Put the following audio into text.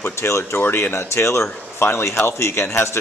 With Taylor Doherty, and Taylor finally healthy again, has to